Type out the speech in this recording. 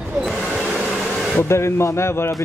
Och devin mane var.